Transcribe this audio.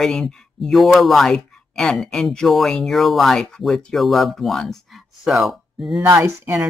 Your life and enjoying your life with your loved ones. So nice energy.